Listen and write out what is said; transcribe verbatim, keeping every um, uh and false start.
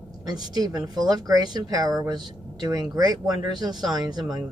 And Stephen, full of grace and power, was doing great wonders and signs among